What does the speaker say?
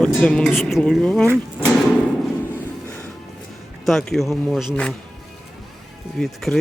Демонструю вам. Так його можна відкрити.